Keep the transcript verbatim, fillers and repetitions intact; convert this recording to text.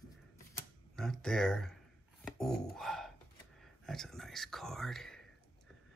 Not there. Ooh, that's a nice card.